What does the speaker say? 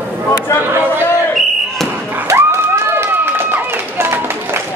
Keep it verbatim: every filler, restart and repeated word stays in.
Come on, Trevor, right there. All right, there you go.